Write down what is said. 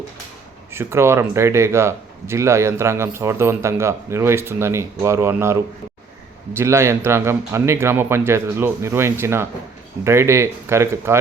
శుక్రవారం డ్రైడేగా జిల్లా యంత్రాంగం సమర్థవంతంగా నిర్వహిస్తుందని వారు అన్నారు. జిల్లా యంత్రాంగం అన్ని గ్రామ పంచాయతీల్లో నిర్వహించిన డ్రైడే.